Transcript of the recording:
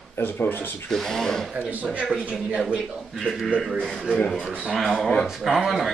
As opposed to subscription, yeah. And a subscription, Whatever you do, do not yeah, with giggle. the delivery included. Well, it's coming.